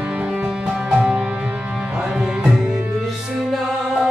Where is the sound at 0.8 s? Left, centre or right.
Centre.